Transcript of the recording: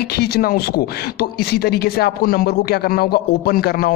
खींचना उसको। तो इसी तरीके से आपको नंबर को क्या करना होगा, ओपन करना।